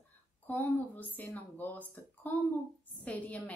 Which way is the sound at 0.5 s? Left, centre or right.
Left.